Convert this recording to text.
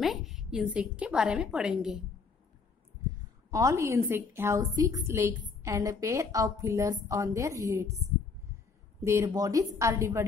में insect के बारे में पढ़ेंगे। All insect have six legs and a pair of feelers on their heads. Their bodies are divided.